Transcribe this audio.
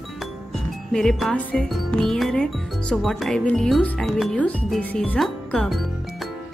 मेरे पास है, नियर है. So what I will use? I will use this is a cup.